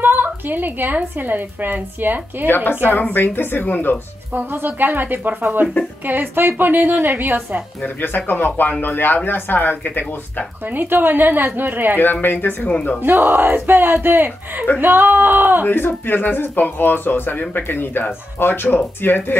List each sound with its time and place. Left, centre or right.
0.0 s a woman's voice: right
2.4 s speech: left
4.3 s a woman's voice: right
7.8 s speech: left
10.7 s a woman's voice: right
12.0 s speech: left
12.7 s speech: left
13.0 s a woman's voice: right
15.6 s speech: left